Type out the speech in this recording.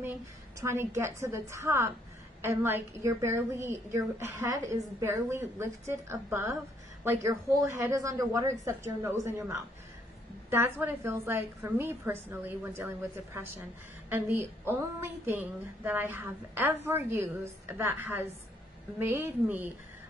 Trying to get to the top, and like your head is barely lifted above, like your whole head is underwater except your nose and your mouth. That's what it feels like for me personally when dealing with depression. And the only thing that I have ever used that has made me